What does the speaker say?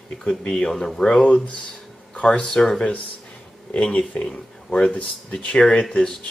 It could be on the roads, car service, anything. Or the chariot is